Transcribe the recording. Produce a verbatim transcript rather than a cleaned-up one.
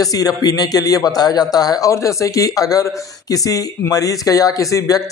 Syrup पीने के लिए बताया जाता है। और जैसे कि अगर किसी मरीज का या किसी व्यक्ति।